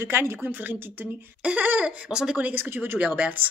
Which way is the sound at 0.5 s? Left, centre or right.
Right.